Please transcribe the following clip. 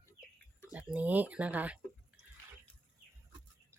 แบบนี้นะคะ